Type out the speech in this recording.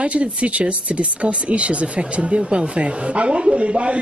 Invited the teachers to discuss issues affecting their welfare. I want to invite